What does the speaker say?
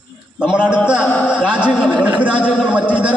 നമ്മുടെ അടുത്ത രാജ്യങ്ങൾ, ഗൾഫ് രാജ്യങ്ങൾ, മറ്റ് ഇതര.